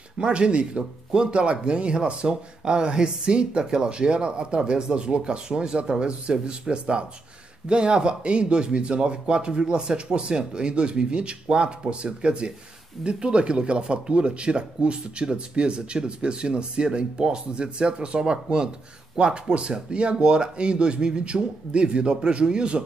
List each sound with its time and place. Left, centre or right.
0.2 s speech: right